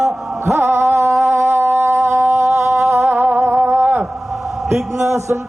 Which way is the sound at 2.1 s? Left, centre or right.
Right.